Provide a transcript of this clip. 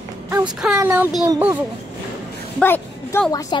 I was crying on Bean Boozled. But don't watch that.